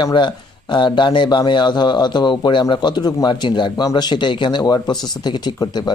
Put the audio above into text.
আমরা ডানে বামে অথবা উপরে আমরা কতটুকু মার্জিন রাখবো, আমরা সেটা এখানে ওয়ার্ড প্রসেসর থেকে ঠিক করতে পারবো।